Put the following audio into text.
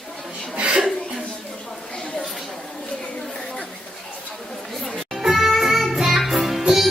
Pada.